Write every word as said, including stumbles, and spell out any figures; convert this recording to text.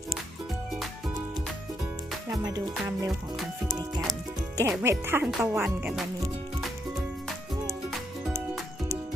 เรามาดูความเร็วของคอนฟ lict ในการแกะเม็ดทานตะวันกันวันนี้